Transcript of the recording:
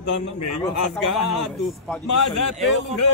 Meio rasgado, mas é pelo jeito.